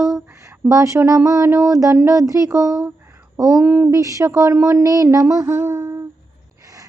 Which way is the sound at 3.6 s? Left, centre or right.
Right.